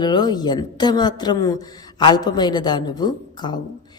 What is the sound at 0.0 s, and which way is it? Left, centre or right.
Speech, centre.